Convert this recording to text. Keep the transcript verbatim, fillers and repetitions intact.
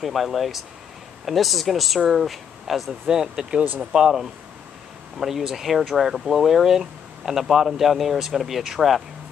Between my legs. And this is gonna serve as the vent that goes in the bottom. I'm gonna use a hair dryer to blow air in, and the bottom down there is gonna be a trap.